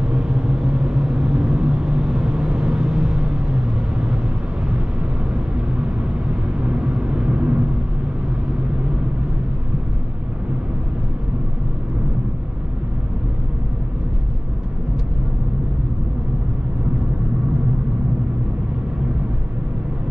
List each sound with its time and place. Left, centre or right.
0.0 s vehicle: centre
6.6 s vehicle: right